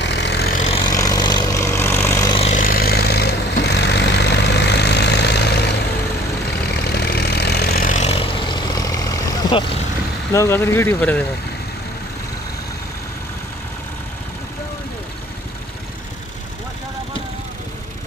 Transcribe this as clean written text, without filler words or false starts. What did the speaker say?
لوگ اصل ویڈیو بݨیندے پئے۔